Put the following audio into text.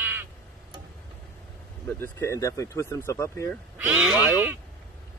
But this kitten definitely twisted himself up here for a while.